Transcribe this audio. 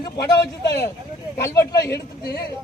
படம் வச்சிருந்தாங்க. கல்வெட்டுலாம் எடுத்துட்டு.